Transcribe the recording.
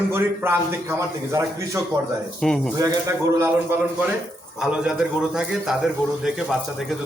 করি প্রান্তিক খামার থেকে, যারা কৃষক পর্যায়ে দুই একটা গরু লালন পালন করে, ভালো জাতের গরু থাকে, তাদের গরু দেখে বাচ্চা দেখে।